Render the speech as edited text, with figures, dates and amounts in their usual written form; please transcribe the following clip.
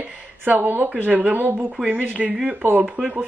C'est un roman que j'ai vraiment beaucoup aimé, je l'ai lu pendant le premier confinement.